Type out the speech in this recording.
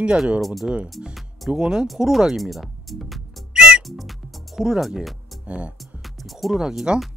신기하죠, 여러분들? 요거는 호루라기입니다. 호루라기예요. 예. 이 호루라기가.